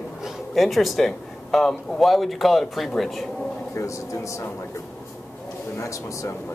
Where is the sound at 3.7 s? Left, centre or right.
Left.